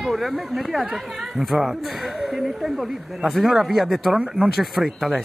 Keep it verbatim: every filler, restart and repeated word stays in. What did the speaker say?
A me mi piace. Infatti. Tieni il tempo libero. La signora Pia ha detto non, non c'è fretta adesso.